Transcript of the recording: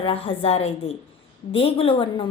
ಹಜಾರ ಇದೆ. ದೇಗುಲವನ್ನು.